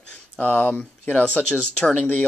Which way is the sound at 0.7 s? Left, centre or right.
Left.